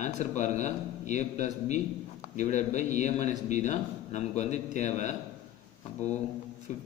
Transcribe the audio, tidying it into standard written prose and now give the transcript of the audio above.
Answer பாருங்கள், A plus B divided by A minus B தான் நமக்கு வந்து தேவை. அப்போது.